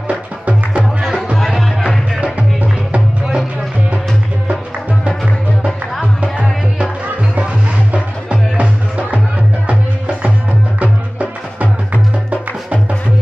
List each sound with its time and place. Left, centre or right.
0.1 s music: right
1.3 s music: centre
7.9 s music: right